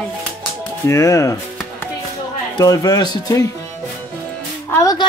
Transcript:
Yeah. Diversity.